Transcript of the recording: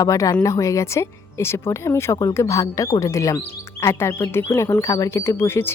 আবার রান্না হয়ে গেছে, এসে পরে আমি সকলকে ভাগটা করে দিলাম। আর তারপর দেখুন এখন খাবার খেতে বসেছি।